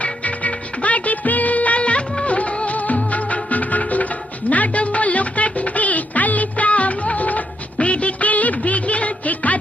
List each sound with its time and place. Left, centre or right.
0.0 s music: left